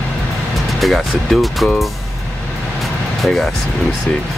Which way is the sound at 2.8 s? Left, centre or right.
Centre.